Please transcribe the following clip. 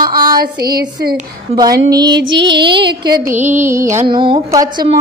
आशीष बनी जी के दियनु। पचमा।